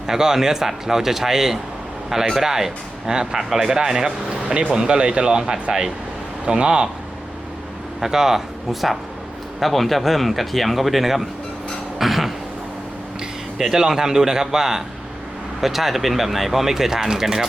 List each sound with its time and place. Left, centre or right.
0.1 s speech: centre
8.0 s speech: centre
11.9 s a sound: centre
13.6 s speech: centre